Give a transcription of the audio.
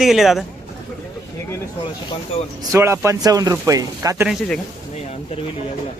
किती गेले दादा? हे गेले 1655. 1655 रुपये. कात्रणचेच आहे का? नाही, आंतरवेली येवला.